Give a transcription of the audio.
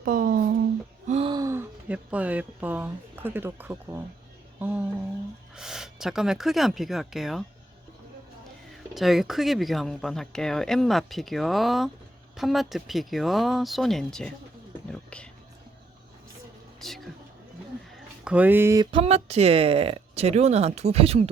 예뻐. 예뻐요, 예뻐. 크기도 크고. 잠깐만 크게 한번 비교할게요. 자, 여기 크기 비교 한번 할게요. 엠마 피규어, 팝마트 피규어, 소니엔젤. 이렇게. 지금 거의 팝마트의 재료는 한 2배 정도.